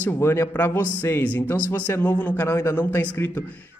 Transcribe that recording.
Castlevania para vocês. Então, se você é novo no canal e ainda não está inscrito,